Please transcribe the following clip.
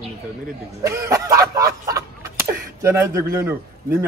Ne de degunnen. Tiɲɛna, i degunnen don. Ni.